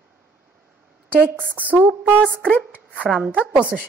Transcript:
Take superscript from the position.